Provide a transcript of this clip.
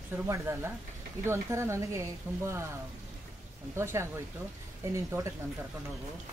ಶುರು ಮಾಡ್ದಲ್ಲ, ಇದು ಒಂಥರ ನನಗೆ ತುಂಬ ಸಂತೋಷ ಆಗೋಯಿತು. ನಿನ್ನ ತೋಟಕ್ಕೆ ನಾನು ಕರ್ಕೊಂಡು ಹೋಗು.